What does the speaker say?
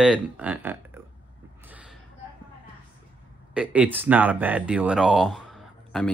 It's not a bad deal at all.